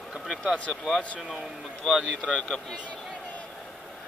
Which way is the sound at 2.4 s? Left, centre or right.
Centre.